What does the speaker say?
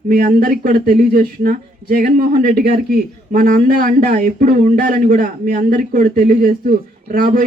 మీ అందరికి కూడా తెలియజేస్తున్నా. జగన్మోహన్ రెడ్డి గారికి మన అందరి అండ ఎప్పుడు ఉండాలని కూడా మీ అందరికి కూడా తెలియజేస్తూ రాబోయే.